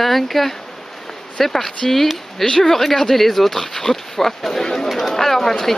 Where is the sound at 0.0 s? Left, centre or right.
Centre.